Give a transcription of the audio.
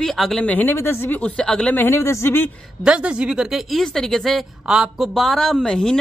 अगले महीने भी 10 GB, उससे अगले महीने भी 10 GB, 10-10 GB करके इस तरीके से आपको 12 महीने।